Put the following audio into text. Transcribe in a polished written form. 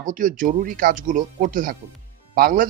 যাবতীয় জরুরি কাজগুলো করতে থাকুন। বাংলাদেশ।